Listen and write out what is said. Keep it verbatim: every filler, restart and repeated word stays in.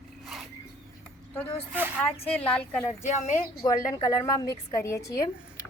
તો દોસ્તો, આ છે લાલ કલર, જે અમે ગોલ્ડન કલરમાં મિક્સ કરીએ છીએ.